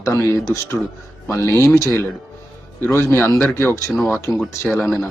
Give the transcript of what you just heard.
ఏ దుష్టుడు మనల్ని ఏమీ చేయలేడు. ఈరోజు మీ అందరికీ ఒక చిన్న వాక్యం గుర్తు చేయాలని నేను.